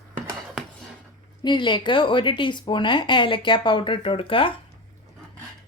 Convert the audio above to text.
ഇനി ഇതിലേക്ക് 1 ടീസ്പൂണ് ഏലക്ക പൗഡർ ഇട്ട് കൊടുക്കുക.